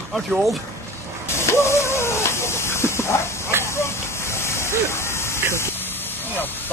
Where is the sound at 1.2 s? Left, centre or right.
Left.